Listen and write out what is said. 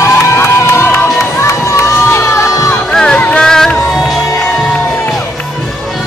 Hey, Des!